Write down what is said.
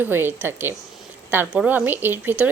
হয়ে থাকে। তারপরও আমি এর ভিতরে।